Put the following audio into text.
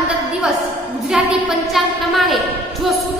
15 દિવસ ગુજરાતી પંચાંગ પ્રમાણે જો સુદ